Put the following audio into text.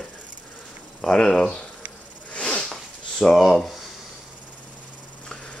I don't know. So.